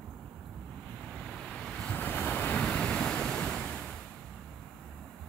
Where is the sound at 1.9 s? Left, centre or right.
Left.